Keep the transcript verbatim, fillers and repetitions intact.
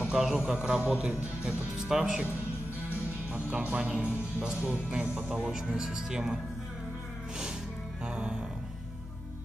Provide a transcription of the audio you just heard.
Покажу, как работает этот вставщик от компании «Доступные потолочные системы».